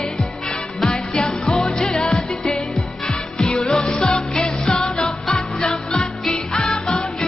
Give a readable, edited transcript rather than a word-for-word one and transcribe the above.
Mai si accorgerà di te. Io lo so che sono pazza, ma ti amo.